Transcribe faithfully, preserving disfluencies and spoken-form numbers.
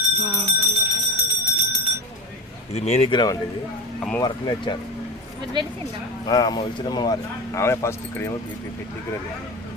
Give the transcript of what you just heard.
ఇది మెయిన్ విగ్రహం అండి. ఇది అమ్మవారు అట్లనే వచ్చారు. ఆ, అమ్మ వచ్చిన అమ్మవారు ఆమె ఫస్ట్. ఇక్కడ ఏమో పె- పె- పెట్టిన విగ్రహం ఇది.